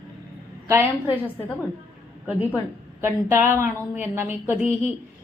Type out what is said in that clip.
कायम फ्रेश असते तर पण कधी पण कंटाळा म्हणून यांना मी कधीही.